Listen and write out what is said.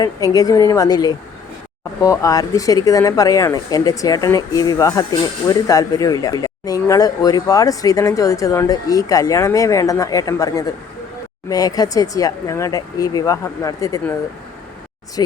എൻഗേജ്മെൻറ്റിന് വന്നില്ലേ? അപ്പോൾ ആരതി ശരിക്ക് തന്നെ പറയാണ്, എന്റെ ചേട്ടന് ഈ വിവാഹത്തിന് ഒരു താല്പര്യവും ഇല്ല. നിങ്ങൾ ഒരുപാട് സ്ത്രീധനം ചോദിച്ചതുകൊണ്ട് ഈ കല്യാണമേ വേണ്ടെന്ന ഏട്ടൻ പറഞ്ഞത്. മേഘ ചേച്ചിയാ ഞങ്ങളുടെ ഈ വിവാഹം നടത്തി തരുന്നത്.